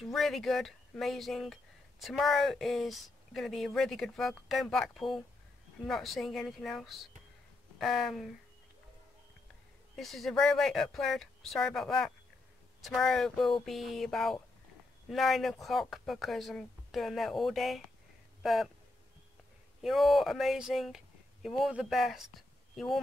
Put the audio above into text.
Really good, amazing. Tomorrow is going to be a really good vlog. Going Blackpool. I'm not saying anything else. This is a very late upload. Sorry about that. Tomorrow will be about 9 o'clock because I'm going there all day. But you're all amazing. You're all the best. You all